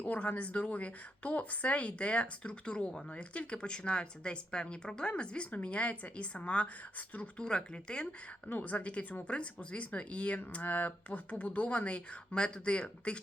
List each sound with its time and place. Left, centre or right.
0.0 s a woman's voice: left